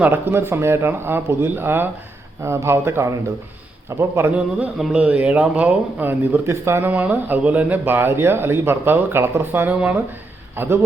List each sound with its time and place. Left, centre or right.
0.0 s speech: right
4.8 s speech: centre
6.4 s speech: right